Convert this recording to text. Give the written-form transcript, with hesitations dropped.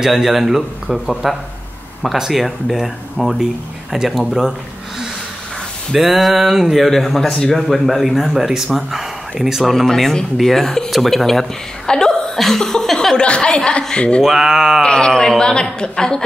Jalan-jalan dulu ke kota. Makasih ya udah mau diajak ngobrol. Dan ya udah, makasih juga buat Mbak Lina, Mbak Risma. Ini selalu nemenin dia. Coba kita lihat. Aduh, udah kayak Wow. Kayaknya keren banget. Aku.